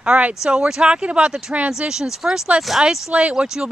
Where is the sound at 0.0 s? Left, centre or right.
Right.